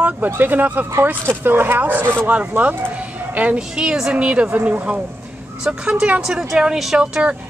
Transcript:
But big enough, of course, to fill a house with a lot of love. And he is in need of a new home. So come down to the Downey Shelter.